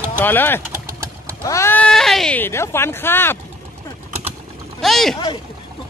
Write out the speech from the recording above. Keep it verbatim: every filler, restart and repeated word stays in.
จอดเลย เฮ้ย เดี๋ยวฟันคาบ เฮ้ย